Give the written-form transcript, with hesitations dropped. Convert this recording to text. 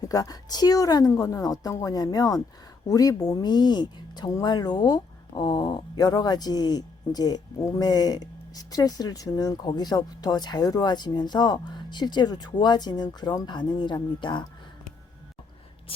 그러니까 치유라는 거는 어떤 거냐면 우리 몸이 정말로 여러 가지 이제 몸에 스트레스를 주는 거기서부터 자유로워지면서 실제로 좋아지는 그런 반응이랍니다.